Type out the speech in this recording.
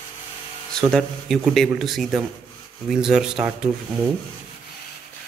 so that you could able to see the wheels are start to move.